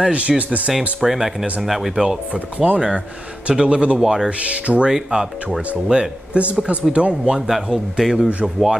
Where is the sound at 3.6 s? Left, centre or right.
Right.